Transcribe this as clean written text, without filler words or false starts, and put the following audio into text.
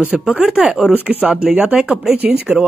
उसे पकड़ता है और उसके साथ ले जाता है कपड़े चेंज करवा।